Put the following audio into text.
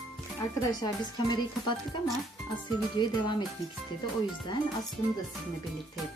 Arkadaşlar, biz kamerayı kapattık ama Aslı videoya devam etmek istedi. O yüzden Aslı'nı da sizinle birlikte yapalım.